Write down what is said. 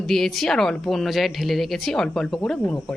দিয়েছি আর অল্প অন্য জায়গায় ঢেলে রেখেছি, অল্প অল্প করে গুঁড়ো করে।